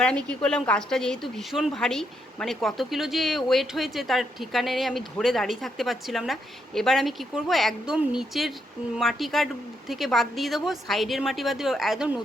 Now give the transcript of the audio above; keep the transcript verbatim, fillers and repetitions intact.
আমি কী করলাম, গাছটা যেহেতু ভীষণ ভারী, মানে কত কিলো যে ওয়েট হয়েছে তার ঠিকানা নেই, আমি ধরে দাঁড়িয়ে থাকতে পারছিলাম না। এবার আমি কি করব, একদম নিচের মাটি কাঠ থেকে বাদ দিয়ে দেবো, সাইডের মাটি বাদ দেবো, একদম।